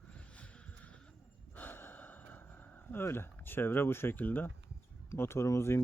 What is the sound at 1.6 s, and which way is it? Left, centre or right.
Sigh, left.